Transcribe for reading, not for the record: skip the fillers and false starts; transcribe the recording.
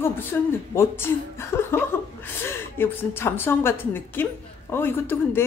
이거 무슨 멋진 이게 무슨 잠수함 같은 느낌? 이것도 근데.